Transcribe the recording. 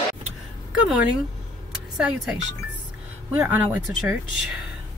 Good morning. Salutations. We are on our way to church.